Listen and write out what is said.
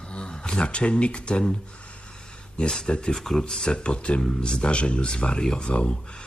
Naczelnik ten niestety wkrótce po tym zdarzeniu zwariował.